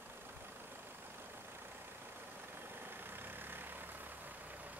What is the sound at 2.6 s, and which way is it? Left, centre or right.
Vehicle, right.